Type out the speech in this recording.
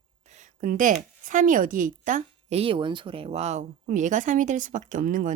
근데 3이 어디에 있다? A의 원소래. 와우. 그럼 얘가 3이 될 수밖에 없는 거네.